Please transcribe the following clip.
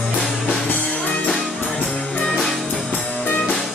(no speech)